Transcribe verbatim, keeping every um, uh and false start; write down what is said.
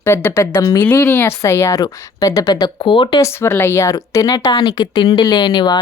పెద్ద పెద్ద మిలీనియర్స్ అయ్యారు, పెద్ద పెద్ద కోటేశ్వర్లు అయ్యారు. తినటానికి తిండి లేని వాళ్ళు.